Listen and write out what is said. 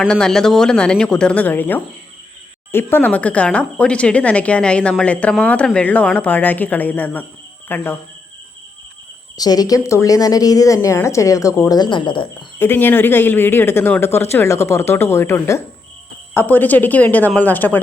മണ്ണ് നല്ലതുപോലെ നനഞ്ഞു കുതിർന്നു കഴിഞ്ഞു. ഇപ്പം നമുക്ക് കാണാം ഒരു ചെടി നനയ്ക്കാനായി നമ്മൾ എത്രമാത്രം വെള്ളമാണ് പാഴാക്കി കളയുന്നതെന്ന്. കണ്ടോ? ശരിക്കും തുള്ളി നന രീതി തന്നെയാണ് ചെടികൾക്ക് കൂടുതൽ നല്ലത്. ഇത് ഞാൻ ഒരു കയ്യിൽ വീഡിയോ എടുക്കുന്നതുകൊണ്ട് കുറച്ച് വെള്ളമൊക്കെ പുറത്തോട്ട് പോയിട്ടുണ്ട്. അപ്പോൾ ഒരു ചെടിക്ക് വേണ്ടി നമ്മൾ നഷ്ടപ്പെടുന്ന